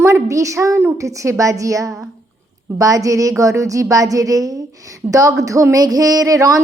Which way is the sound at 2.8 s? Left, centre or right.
Right.